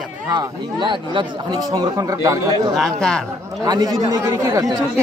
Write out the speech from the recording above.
हाँ, এগুলা হানি সংরক্ষণ করা দরকার। দরকার। হানি যদি नहीं करी क्या करते?